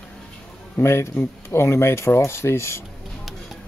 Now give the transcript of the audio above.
Only made for us, these.